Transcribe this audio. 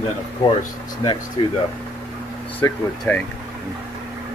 And then, of course, it's next to the cichlid tank.